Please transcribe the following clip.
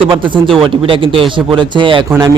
পারতেছেন যে ওটিপিটা কিন্তু এসে পড়েছে। এখন আমি